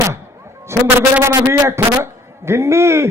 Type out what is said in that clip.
সুন্দর করে বানাবি এক গিন্নি।